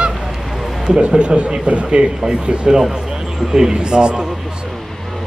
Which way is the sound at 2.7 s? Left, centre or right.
Centre.